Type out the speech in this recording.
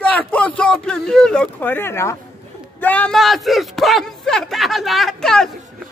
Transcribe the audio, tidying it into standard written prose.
گرپو سونگفی میونگ لہ کھورے نا۔ گنگمہ سی سکومسے لا ہلتس۔